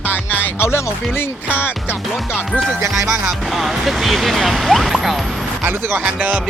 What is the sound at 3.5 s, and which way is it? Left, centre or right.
Speech, centre.